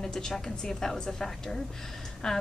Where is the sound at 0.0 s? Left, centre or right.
Centre.